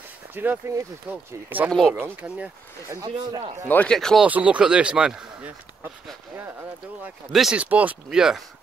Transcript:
Do you know the thing is with culture? You Let's have a look. Wrong, can you? And do you know that? Now let's get close and look at this, man. Yeah, and I do like This is supposed, yeah.